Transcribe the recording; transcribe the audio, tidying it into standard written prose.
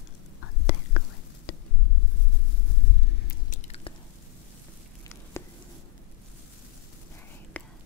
Untangle it. Very good.